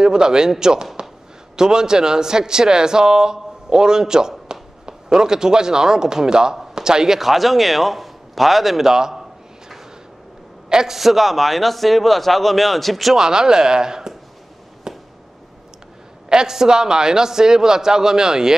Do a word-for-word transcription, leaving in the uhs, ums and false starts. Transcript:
일보다 왼쪽, 두 번째는 색칠해서 오른쪽. 이렇게 두 가지 나눠놓고 풉니다. 자, 이게 가정이에요. 봐야 됩니다. x가 마이너스 일보다 작으면 집중 안 할래. x가 마이너스 일보다 작으면 얘.